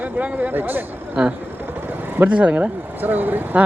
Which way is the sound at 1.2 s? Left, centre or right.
Centre.